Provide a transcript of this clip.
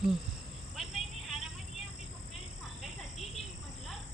पण नाही नाही, आरामाने या. मी फक्त सांगायसाठी की म्हटलं.